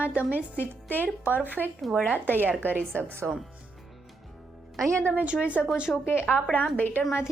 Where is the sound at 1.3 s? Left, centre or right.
Right.